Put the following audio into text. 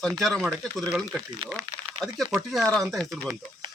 ಸಂಚಾರ ಮಾಡೋಕ್ಕೆ ಕುದುರೆಗಳನ್ನು ಕಟ್ಟಿದ್ರು. ಅದಕ್ಕೆ ಕೊಟ್ಟಿಗೆಹಾರ ಅಂತ ಹೆಸರು ಬಂತು.